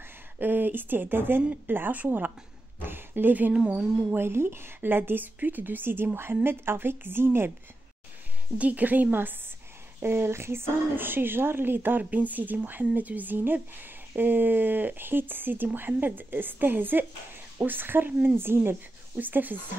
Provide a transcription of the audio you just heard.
استعدادا لعاشوراء. L'événement الموالي، la dispute de سيدي محمد avec زينب. Des grimaces، الخصام والشجار اللي دار بين سيدي محمد وزينب، حيت سيدي محمد استهزأ وسخر من زينب واستفزها.